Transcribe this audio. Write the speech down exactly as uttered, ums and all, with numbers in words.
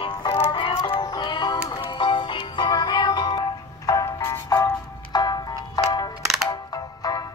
To my loo, loo, loo, skip to my loo.